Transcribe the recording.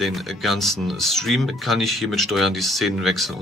Den ganzen Stream kann ich hiermit steuern, die Szenen wechseln.